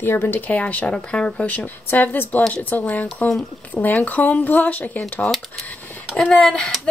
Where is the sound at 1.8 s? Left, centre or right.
Left.